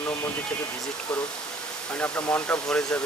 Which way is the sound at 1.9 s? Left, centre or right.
Left.